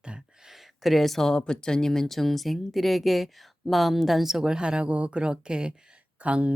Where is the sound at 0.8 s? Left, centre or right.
Centre.